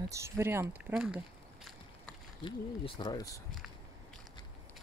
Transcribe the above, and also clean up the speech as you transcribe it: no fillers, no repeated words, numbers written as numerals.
Это же вариант, правда? Мне здесь нравится.